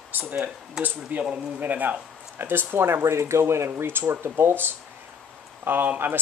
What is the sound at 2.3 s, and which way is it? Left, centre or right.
Speech, right.